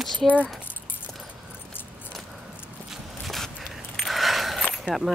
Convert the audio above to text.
Here. Got my